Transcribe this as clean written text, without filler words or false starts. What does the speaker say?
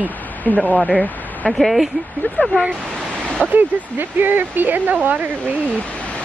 In the water, okay? Okay, just dip your feet in the water. Wait.